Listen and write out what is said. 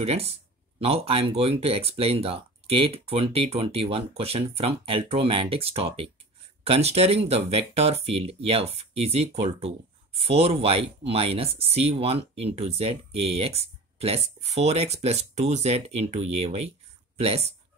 Students, now I am going to explain the GATE 2021 question from electromagnetics topic. Considering the vector field F is equal to 4y minus c1 into z ax plus 4x plus 2z into ay plus